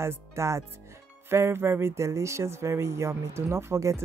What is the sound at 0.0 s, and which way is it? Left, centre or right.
Speech, right.